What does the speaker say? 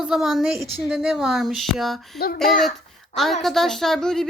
O zaman ne içinde ne varmış ya? Dur ben Evet arkadaşlar, böyle.